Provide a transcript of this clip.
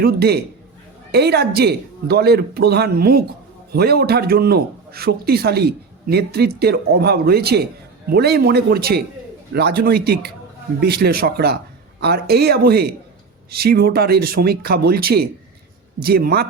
বিরুদ্ধে এই রাজ্যে দলের প্রধান মুখ হয়ে ওঠার জন্য শক্তিশালী নেতৃত্বের অভাব রয়েছে বলেই মনে করছে রাজনৈতিক বিশ্লেষকরা। আর এই আবহে সি ভোটারের সমীক্ষা বলছে যে মাত্র